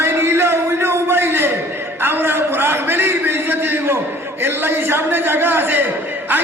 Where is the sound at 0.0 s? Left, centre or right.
Right.